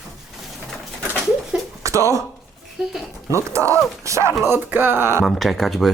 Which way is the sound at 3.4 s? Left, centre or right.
Right.